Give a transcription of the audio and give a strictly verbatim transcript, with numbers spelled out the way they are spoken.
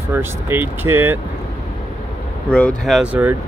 First aid kit, road hazard.